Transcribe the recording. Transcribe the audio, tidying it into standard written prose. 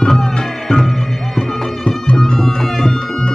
(no speech)